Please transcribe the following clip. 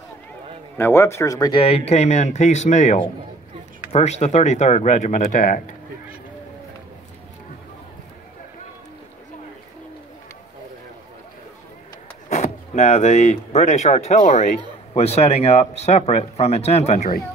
Now Webster's brigade came in piecemeal. First the 33rd Regiment attacked. Now the British artillery was setting up separate from its infantry.